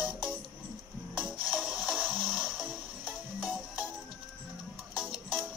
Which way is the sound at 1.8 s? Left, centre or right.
Centre.